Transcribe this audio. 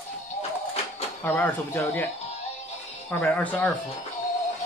220伏交流电，222伏。